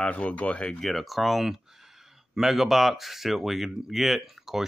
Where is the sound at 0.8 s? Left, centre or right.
Centre.